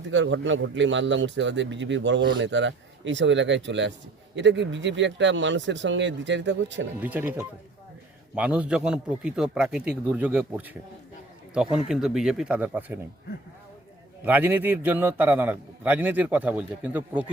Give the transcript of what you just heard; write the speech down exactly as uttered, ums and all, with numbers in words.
ক্ষতিকর ঘটনা ঘটলেই মালদা, মুর্শিদাবাদে বিজেপির বড় বড় নেতারা এইসব এলাকায় চলে আসছে। এটা কি বিজেপি একটা মানুষের সঙ্গে দ্বিচারিতা করছে না? বিচারিতা তো। মানুষ যখন প্রকৃত প্রাকৃতিক দুর্যোগে পড়ছে, তখন কিন্তু বিজেপি তাদের পাশে নেই। রাজনীতির জন্য তারা দাঁড়া, রাজনীতির কথা বলছে, কিন্তু প্রকৃত।